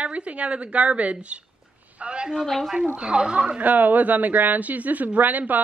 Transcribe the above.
Everything out of the garbage. Oh, No, that was on the ground. Oh, it was on the ground. She's just running